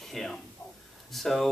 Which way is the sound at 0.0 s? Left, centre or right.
Centre.